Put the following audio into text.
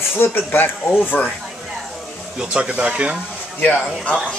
Flip it back over. You'll tuck it back in? Yeah.